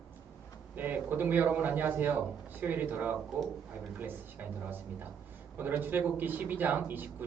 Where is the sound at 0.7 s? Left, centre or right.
Right.